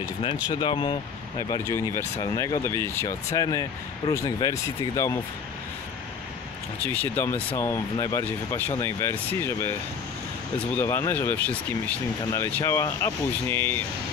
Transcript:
Wnętrze domu, najbardziej uniwersalnego, dowiedzieć się o ceny różnych wersji tych domów. Oczywiście domy są w najbardziej wypasionej wersji, żeby zbudowane, żeby wszystkim ślinka naleciała, a później